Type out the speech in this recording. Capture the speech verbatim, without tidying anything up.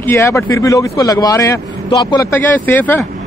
किया है, बट फिर भी लोग इसको लगवा रहे हैं, तो आपको लगता है क्या ये सेफ है?